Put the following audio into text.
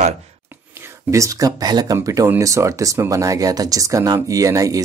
विश्व का पहला कंप्यूटर 1938 में बनाया गया था, जिसका नाम ENIAC।